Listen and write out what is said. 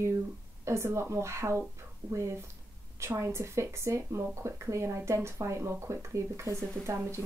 There's a lot more help with trying to fix it more quickly and identify it more quickly because of the damaging.